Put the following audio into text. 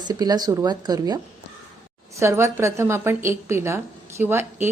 रेसिपीला सुरुवात करूया. सर्वात प्रथम आपण एक पेला किंवा एक